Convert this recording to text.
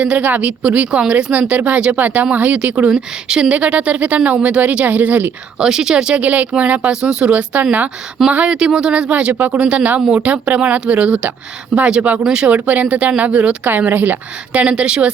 राजेंद्र गावित पूर्वी काँग्रेस, नंतर भाजप, आता महायुतीकडून शिंदे गटातर्फे त्यांना उमेदवारी जाहीर झाली अशी चर्चा गेल्या एक महिन्यापासून सुरू असताना महायुतीमधूनच भाजपाकडून त्यांना मोठ्या प्रमाणात विरोध होता. भाजपाकडून शेवटपर्यंत त्यांना विरोध कायम राहिला. त्यानंतर.